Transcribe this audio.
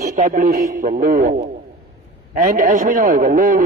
Establish the law. And as we know, the law